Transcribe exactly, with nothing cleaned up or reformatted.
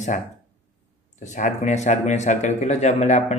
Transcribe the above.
સાત. તો સાત ગુણ્યા સાત ગુણ્યા સાત કરો, કેટલો જવાબ મળે આપણને?